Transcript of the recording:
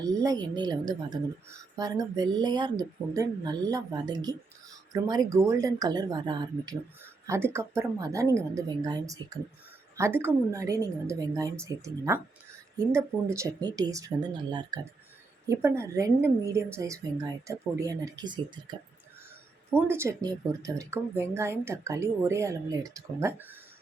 நல்லா எண்ணெயில் வந்து வதங்கணும். பாருங்கள், வெள்ளையாக இருந்த பூண்டு நல்லா வதங்கி ஒரு மாதிரி கோல்டன் கலர் வர ஆரம்பிக்கணும். அதுக்கப்புறமா தான் நீங்கள் வந்து வெங்காயம் சேர்க்கணும். அதுக்கு முன்னாடியே நீங்கள் வந்து வெங்காயம் சேர்த்திங்கன்னா இந்த பூண்டு சட்னி டேஸ்ட் வந்து நல்லா இருக்காது. இப்போ நான் 2 மீடியம் சைஸ் வெங்காயத்தை பொடியாக நறுக்கி சேர்த்துருக்கேன். பூண்டு சட்னியை பொறுத்த வரைக்கும் வெங்காயம் தக்காளி ஒரே அளவில் எடுத்துக்கோங்க.